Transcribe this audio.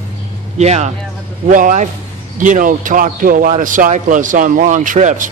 Yeah. Well, I've, you know, talked to a lot of cyclists on long trips.